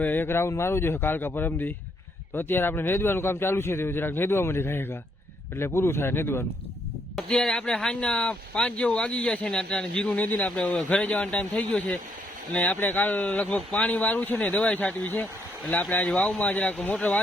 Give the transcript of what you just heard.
એક રાઉન્ડ મારવું જોઈએ કાલ કા પરમદી. તો અત્યારે આપણે નેદવાનું કામ ચાલુ છે, તો જરાક નેદવા માંડી ખાય એટલે પૂરું થાય નેદવાનું. અત્યારે આપણે સાંજના 5 જેવું વાગી ગયા છે ને અત્યારે જીરું નેદીને આપણે હવે ઘરે જવાનો ટાઈમ થઈ ગયો છે. અને આપણે કાલ લગભગ પાણી વાળું છે ને દવાઈ છાંટવી છે, એટલે આપણે આજે વાવમાં જરાક મોટર.